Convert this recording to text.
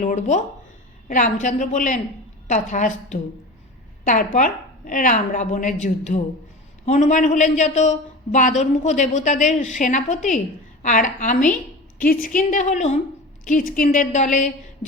লড়ব। রামচন্দ্র বললেন, তথাস্তু। তারপর রাম রাবণের যুদ্ধ। হনুমান হলেন যত বাঁদরমুখ দেবতাদের সেনাপতি, আর আমি কিষ্কিন্ধে হলুম কিষ্কিন্ধের দলে।